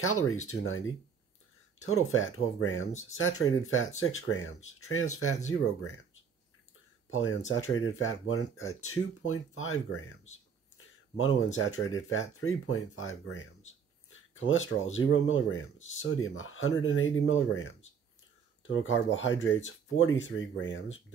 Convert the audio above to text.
Calories 290. Total fat 12 grams. Saturated fat 6 grams. Trans fat 0 grams. Polyunsaturated fat 2.5 grams. Monounsaturated fat 3.5 grams. Cholesterol 0 milligrams. Sodium 180 milligrams. Total carbohydrates 43 grams.